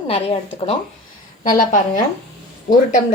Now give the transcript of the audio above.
நிறையா எடுத்துக்கணும். நல்லா பாருங்கள், ஒரு டம்ளர்.